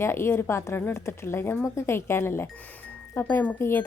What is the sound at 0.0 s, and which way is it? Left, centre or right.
Speech, left.